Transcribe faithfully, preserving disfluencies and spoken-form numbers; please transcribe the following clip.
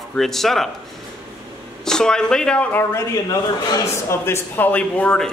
Grid setup. So I laid out already another piece of this polyboard.